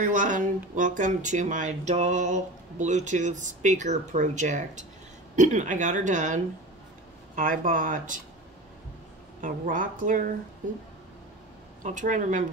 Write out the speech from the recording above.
Everyone, welcome to my doll Bluetooth speaker project. I got her done. I bought a Rockler. I'll try and remember